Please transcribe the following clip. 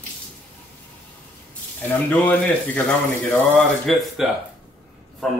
And I'm doing this because I want to get all the good stuff from